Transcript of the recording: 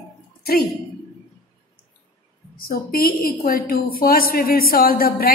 3. So P equal to, first we will solve the